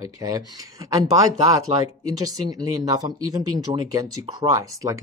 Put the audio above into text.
Okay. And by that, like, interestingly enough, I'm even being drawn again to Christ, like.